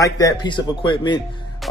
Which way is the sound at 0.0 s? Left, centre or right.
Centre.